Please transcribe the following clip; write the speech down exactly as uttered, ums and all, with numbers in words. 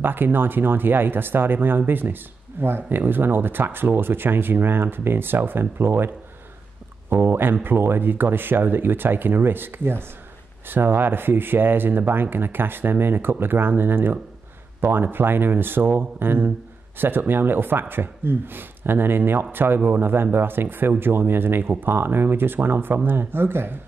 Back in nineteen ninety-eight, I started my own business. Right. It was when all the tax laws were changing round to being self-employed or employed. You'd got to show that you were taking a risk. Yes. So I had a few shares in the bank and I cashed them in, a couple of grand, and ended up buying a planer and a saw and mm. set up my own little factory. Mm. And then in the October or November, I think Phil joined me as an equal partner, and we just went on from there. Okay.